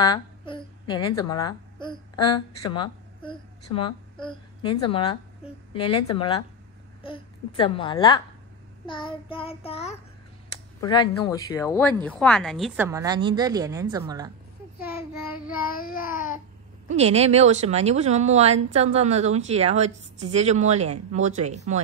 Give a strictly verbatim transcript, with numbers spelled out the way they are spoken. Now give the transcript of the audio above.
啊？嗯。脸脸怎么了？嗯。嗯，什么？嗯。什么？嗯。脸怎么了？嗯。脸脸怎么了？嗯。怎么了？哒哒哒。不是让你跟我学，我问你话呢，你怎么了？你的脸脸怎么了？哒哒哒哒。你脸脸没有什么，你为什么摸完脏脏的东西，然后直接就摸脸、摸嘴、摸？